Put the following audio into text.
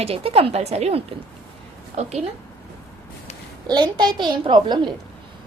అయితే కంపల్సరీ ఉంటుంది. ఓకేనా? లెంత్ అయితే ఏం ప్రాబ్లం లేదు.